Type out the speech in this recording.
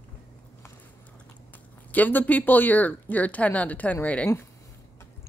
Give the people your 10 out of 10 rating.